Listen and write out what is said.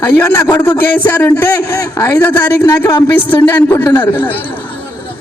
అయ్యో నా కొడుకు కేసీఆర్ ఉంటే 5వ తారీఖు నాకు పంపిస్తుండే అనుకుంటున్నారు.